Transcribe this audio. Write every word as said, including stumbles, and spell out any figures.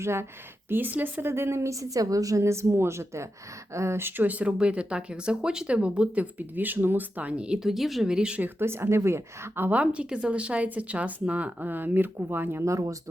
Вже після середини місяця ви вже не зможете е, щось робити так, як захочете, бо будете в підвішеному стані. І тоді вже вирішує хтось, а не ви. А вам тільки залишається час на е, міркування, на роздум.